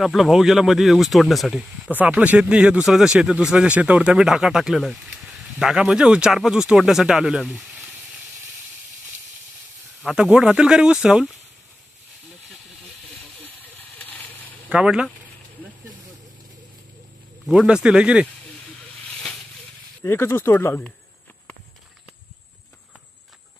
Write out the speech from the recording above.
आपला भाऊ गेला मध्ये ऊस तोडण्यासाठी. तसं आपलं शेत नाही, हे दुसऱ्याचं शेत आहे. दुसऱ्याच्या शेतावरती आम्ही ढाका टाकलेला आहे. ढाका म्हणजे 4-5 ऊस तोडण्यासाठी आलेलो आहे आम्ही. आता गोड राहतील का रे ऊस राहुल? का म्हटला? गोड नसतील आहे की नाही? एकच ऊस तोडला आम्ही.